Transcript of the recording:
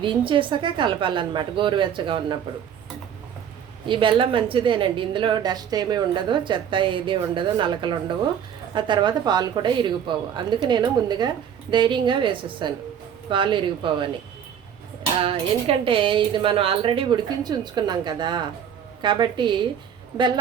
దించేసాక కలపాలన్నమాట గోరువెచ్చగా ఉన్నప్పుడు. ఈ బెల్లం మంచిదేనండి, ఇందులో డస్ట్ ఏమీ ఉండదు, చెత్త ఏది ఉండదు, నలకలు ఉండవు. ఆ తర్వాత పాలు కూడా ఇరిగిపోవు. అందుకు నేను ముందుగా ధైర్యంగా వేసేస్తాను పాలు ఇరిగిపోవని. ఎందుకంటే ఇది మనం ఆల్రెడీ ఉడికించి ఉంచుకున్నాం కదా, కాబట్టి బెల్లం.